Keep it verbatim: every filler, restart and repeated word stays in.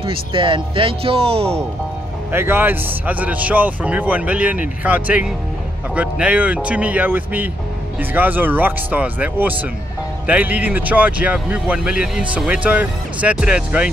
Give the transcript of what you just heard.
We stand. Thank you. Hey guys, how's it? It's Charles from Move one Million in Gauteng. I've got Neo and Tumi here with me. These guys are rock stars. They're awesome. They're leading the charge here of Move one Million in Soweto. Saturday it's going